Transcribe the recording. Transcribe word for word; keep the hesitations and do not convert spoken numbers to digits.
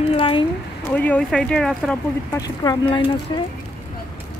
Line, ওই যে ওই সাইডের রাস্তার অপোজিট পাশে ট্রাম লাইন আছে।